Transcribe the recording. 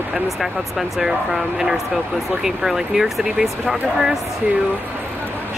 And this guy called Spencer from Interscope was looking for like New York City based photographers to